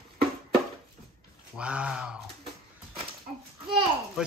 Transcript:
Wow.